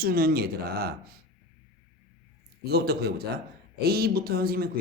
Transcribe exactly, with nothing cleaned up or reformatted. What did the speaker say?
수는 얘들아, 이거부터 구해보자. A부터 선생님이 구해.